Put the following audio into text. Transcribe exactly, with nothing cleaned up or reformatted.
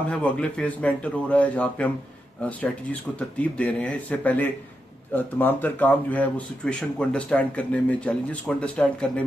है वो अगले फेज़ में एंटर हो रहा है, जहाँ पे हम स्ट्रेटजीज़ को तरतीब दे रहे हैं। इससे पहले तमाम तर काम जो है वो सिचुएशन को अंडरस्टैंड करने में, चैलेंजेस को अंडरस्टैंड करने।